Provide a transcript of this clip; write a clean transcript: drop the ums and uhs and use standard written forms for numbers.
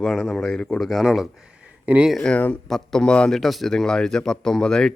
ആണ് നമ്മുടെ കയ്യിൽ കൊടുക്കാനുള്ളത്. ഇനി 19-ാം തീയതി ടെസ്റ്റ്, തിങ്കളാഴ്ച 19.